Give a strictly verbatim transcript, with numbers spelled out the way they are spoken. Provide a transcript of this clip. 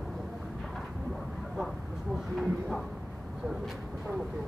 あ、もしもし、あ、そうそう、朝の件。